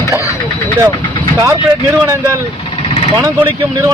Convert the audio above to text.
இந்த கார்ப்பரேட் நிறுவனங்கள் பணம் கொளிக்கும் நிறுவனம்.